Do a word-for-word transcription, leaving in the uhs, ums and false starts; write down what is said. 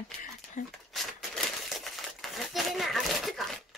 開けれない。あ、こっちか。